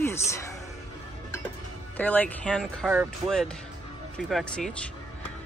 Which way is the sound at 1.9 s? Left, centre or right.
Centre.